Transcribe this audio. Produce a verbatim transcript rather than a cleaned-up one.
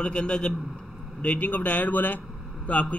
के अंदर जब rating of diode बोला है तो आपको।